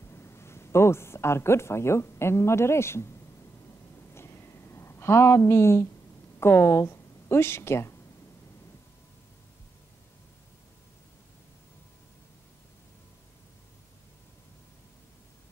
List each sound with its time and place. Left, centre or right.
0.1 s speech: left
4.1 s a sound: left
6.4 s a woman's voice: left